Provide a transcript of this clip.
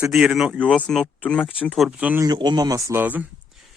Diğerini yuvasına oturtmak için torpidonun olmaması lazım.